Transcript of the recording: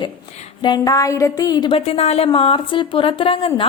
2024 മാർച്ചിൽ പുറത്തിറങ്ങുന്ന